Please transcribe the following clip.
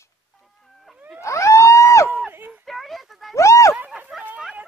Oh! There it is. Woo!